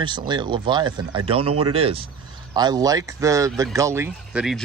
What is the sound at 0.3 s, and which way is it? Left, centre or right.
Speech, centre.